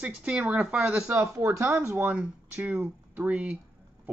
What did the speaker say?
16. We're going to fire this off 4 times. 1, 2, 3, 4.